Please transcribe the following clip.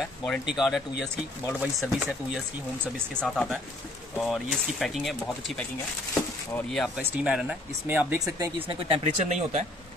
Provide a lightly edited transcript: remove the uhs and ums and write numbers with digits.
Warranty card है 2 years की, world wide service है 2 इयर्स की, होम सर्विस के साथ आता है। और ये इसकी पैकिंग है, बहुत अच्छी पैकिंग है। और ये आपका स्टीम आयरन है। इसमें आप देख सकते हैं कि इसमें कोई टेम्परेचर नहीं होता है।